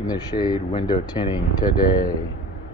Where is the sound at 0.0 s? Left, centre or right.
Centre.